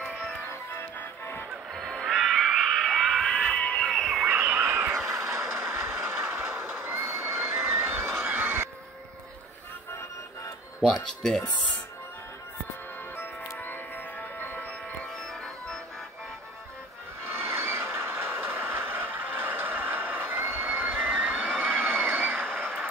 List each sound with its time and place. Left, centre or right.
0.9 s music: left
2.0 s a sound: centre
3.4 s music: left
3.9 s a sound: centre
4.3 s frog: right
5.0 s a sound: right
5.6 s train: right
8.4 s music: right
13.1 s music: left
17.3 s train: right